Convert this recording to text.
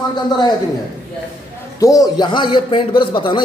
का अंदर आया कि नहीं आया? तो यहाँ ये पेंट ब्रश बताना।